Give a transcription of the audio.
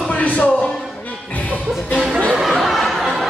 Порішала.